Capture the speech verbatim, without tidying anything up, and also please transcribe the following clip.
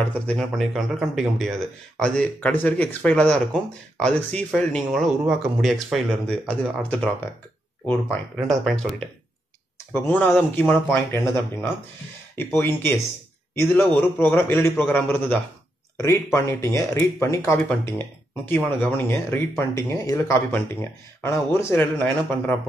அடுத்தடுத்து என்ன பண்ணியிருக்கான்ற கண்டுபிடிக்க முடியாது. அது கடைசி வரைக்கும் எக்ஸ் ஃபைலாக தான் இருக்கும். அது சி ஃபைல் நீங்கள் உங்களால் உருவாக்க முடியும் எக்ஸ் ஃபைலேருந்து. அது அடுத்த ட்ராபேக் ஒரு பாயிண்ட். ரெண்டாவது பாயிண்ட் சொல்லிட்டேன். இப்போ மூணாவது முக்கியமான பாயிண்ட் என்னது அப்படின்னா, இப்போ இன்கேஸ் இதில் ஒரு program LED program இருந்ததா, ரீட் பண்ணிட்டீங்க, ரீட் பண்ணி காப்பி பண்ணிட்டீங்க. முக்கியமான கவனிங்க, ரீட் பண்ணிட்டீங்க, இதில் காப்பி பண்ணிட்டீங்க. ஆனால் ஒரு சில நான் என்ன பண்ணுறேன்.